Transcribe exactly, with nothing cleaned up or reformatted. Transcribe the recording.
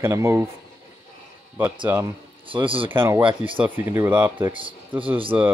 Gonna move. But, um, so this is the kind of wacky stuff you can do with optics. This is the